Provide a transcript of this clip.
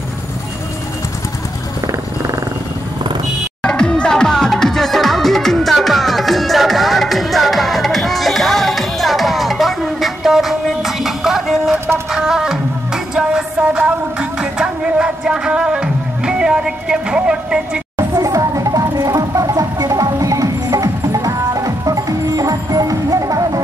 जिंदाबाद विजय सरावगी जिंदाबाद जिंदाबाद जिंदाबाद जिंदाबाद। पंडित अरुण जी करेले बखान, विजय सरावगी के जानेला जहान, मेयर के वोट जीत सरकार हम बचा के पाली, लाल पपीहा के इहे।